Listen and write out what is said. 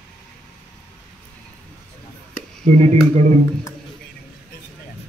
दोन्ही टीमकडून.